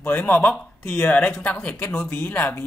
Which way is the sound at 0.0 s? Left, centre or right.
Left.